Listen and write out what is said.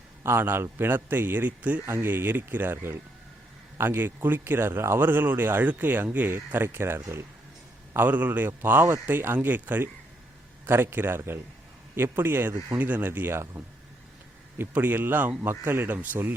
ஆனால் பிணத்தை எரித்து அங்கே எரிக்கிறார்கள், அங்கே குளிக்கிறார்கள், அவர்களுடைய அழுக்கை அங்கே கரைக்கிறார்கள், அவர்களுடைய பாவத்தை அங்கே கரைக்கிறார்கள். எப்படி அது புனித நதியாகும்? இப்படியெல்லாம் மக்களிடம் சொல்லி.